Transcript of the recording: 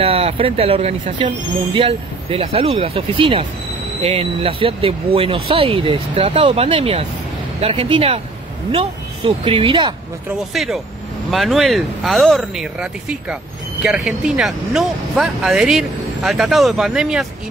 Frente a la Organización Mundial de la Salud, las oficinas en la ciudad de Buenos Aires. Tratado de Pandemias. La Argentina no suscribirá. Nuestro vocero Manuel Adorni ratifica que Argentina no va a adherir al Tratado de Pandemias y